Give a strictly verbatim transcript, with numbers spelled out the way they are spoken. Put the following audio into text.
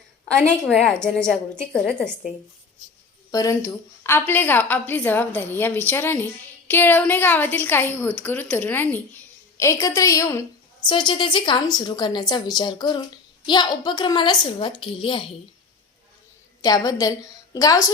अनेक वेळा जनजागृती करत असते. परंतु आपले गाव आपली जबाबदारी या विचाराने केळवणे गावातील काही होतकरू तरुणांनी एकत्र येऊन स्वच्छतेचे काम सुरू करण्याचा विचार करून या उपक्रमाला सुरुवात केली आहे. त्याबद्दल गाव.